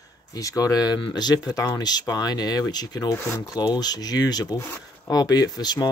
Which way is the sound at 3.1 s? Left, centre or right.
Left.